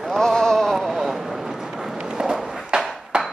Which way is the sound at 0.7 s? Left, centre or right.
Centre.